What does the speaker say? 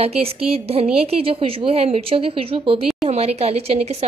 ताकि इसकी धनिया की जो खुशबू है, मिर्चों की खुशबू, वो भी हमारे काले चने के साथ।